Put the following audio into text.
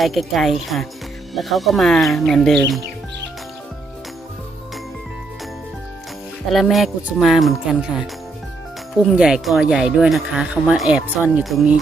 ไกลๆค่ะ แล้วเขาก็มาเหมือนเดิม แต่ละแม่กุสุมาเหมือนกันค่ะ พุ่มใหญ่กอใหญ่ด้วยนะคะ เขามาแอบซ่อนอยู่ตรงนี้